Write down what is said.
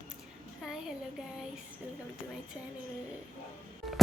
Hi, hello guys, welcome to my channel.